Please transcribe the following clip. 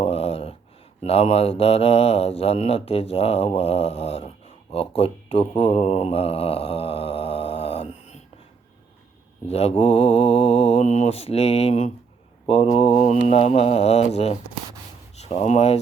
নামাজ দ্বারা জান্নাতে যাওয়ার অকট্য প্রমাণ। জাগুন মুসলিম, পড়ুন নামাজ, সময়।